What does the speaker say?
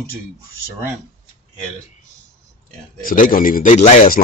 Tube ceramic. Yeah, so they gonna even they last.